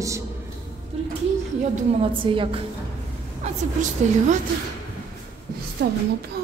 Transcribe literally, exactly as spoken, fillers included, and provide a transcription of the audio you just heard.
Прикинь, я думала, це як. А це просто елеватор. Ставимо.